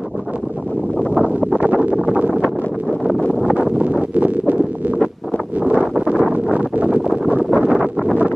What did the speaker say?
(no speech)